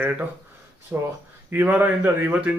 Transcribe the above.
Date. So ಈ ವಾರ ಇಂದ, ಅದು ಇವತ್ತಿಂದ.